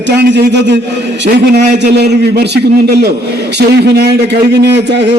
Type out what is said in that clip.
തെറ്റാണ് ചെയ്തത്? ശൈഖുനായെ ചിലർ വിമർശിക്കുന്നുണ്ടല്ലോ. ശൈഖുനായുടെ കഴിവിനെ